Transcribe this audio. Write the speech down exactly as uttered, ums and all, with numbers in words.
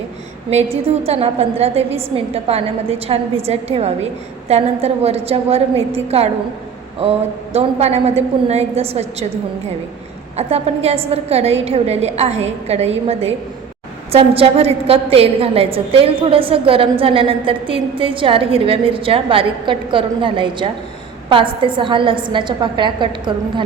मेथी धुताना पंधरा ते वीस मिनटं पाण्यामध्ये छान भिजत ठेवावी. त्यानंतर वरच्या वर मेथी काढून दोन पाण्यामध्ये पुन्हा एकदा स्वच्छ धुवून घ्यावी. आता आपण गॅसवर कढई ठेवलेली आहे. कढईमध्ये चमचाभर इतकं तेल घालायचं. तेल थोडंसं गरम झाल्यानंतर तीन ते चार हिरव्या मिरच्या बारीक कट करून घालायच्या. पाच ते सहा लसणाच्या पाकळ्या कट करून घालायच्या.